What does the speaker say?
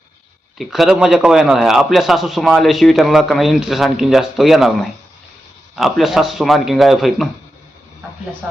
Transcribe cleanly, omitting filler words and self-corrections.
ती खरं मजा कवा येणार आहे? आपल्या सासू सुना आल्याशिवाय त्यांना का इंटरेस्ट आणखीन जास्त येणार नाही. आपल्या सासू सुना आणखीन गायब आहेत ना. आपल्या.